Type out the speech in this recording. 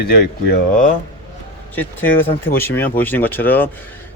되어 있고요. 시트 상태 보시면 보이시는 것처럼.